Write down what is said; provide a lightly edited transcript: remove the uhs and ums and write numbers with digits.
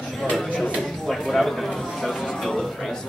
Like what I was gonna do is I was just build a race.